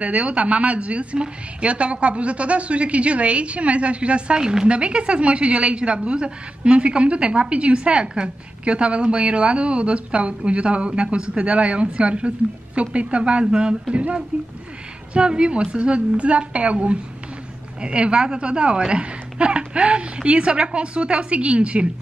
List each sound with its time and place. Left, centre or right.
0.0 s a woman's voice: right
4.4 s a woman's voice: right